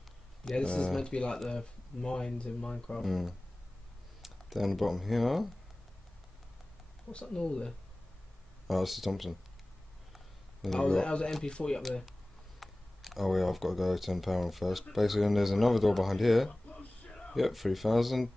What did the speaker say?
Yeah, this is meant to be like the mines in Minecraft. Down the bottom here. What's up north there? Oh, that's the Thompson. Oh, that was an MP40 up there. Oh yeah, I've got to go turn power on first. Basically, and there's another door behind here. Yep, 3,000.